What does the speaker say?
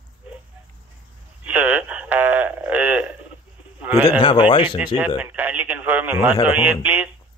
Sir, He didn't have a license either. Happen? Kindly confirm me month or year, please.